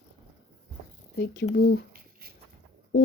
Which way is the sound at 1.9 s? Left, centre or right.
Right.